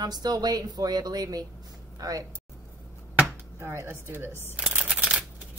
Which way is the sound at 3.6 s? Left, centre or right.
Right.